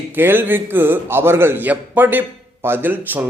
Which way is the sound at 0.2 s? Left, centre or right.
Right.